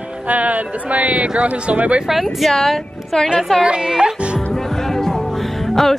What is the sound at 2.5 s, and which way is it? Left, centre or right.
Speech, centre.